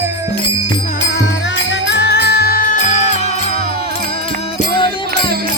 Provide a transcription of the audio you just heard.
Narayana.